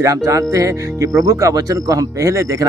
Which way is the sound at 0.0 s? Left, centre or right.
Right.